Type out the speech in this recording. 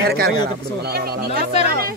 No, pero.